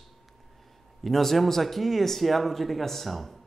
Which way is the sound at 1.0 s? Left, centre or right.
Centre.